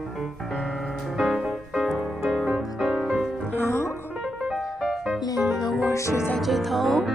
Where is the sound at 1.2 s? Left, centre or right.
Centre.